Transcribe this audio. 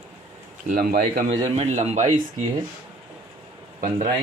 लंबाई का मेजरमेंट, लंबाई इसकी है 15।